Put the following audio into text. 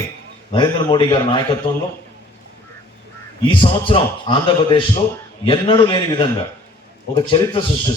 నరేంద్ర మోడీ గారి నాయకత్వంలో ఈ సంవత్సరం ఆంధ్రప్రదేశ్లో ఎన్నడూ లేని విధంగా ఒక చరిత్ర సృష్టిస్తుంది.